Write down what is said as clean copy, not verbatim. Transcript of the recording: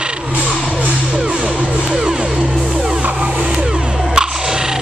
(no speech)